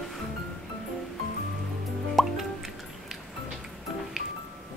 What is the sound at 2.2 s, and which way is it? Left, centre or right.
Music, centre.